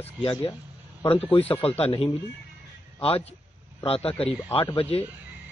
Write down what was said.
किया गया, परंतु कोई सफलता नहीं मिली। आज प्रातः करीब 8 बजे।